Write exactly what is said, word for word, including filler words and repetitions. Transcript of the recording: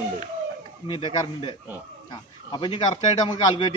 Metre കറണ്ടിന്റെ. ആ. ആ, അപ്പൊ ഇനി കറക്റ്റായിട്ട് നമുക്ക് കാൽക്കുലേറ്റ്.